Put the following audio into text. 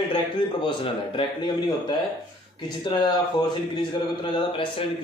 Directly proportional है। Directly का meaning होता है कि जितना ज्यादा फोर्स इंक्रीज करोगे उतना ज्यादा प्रेशर।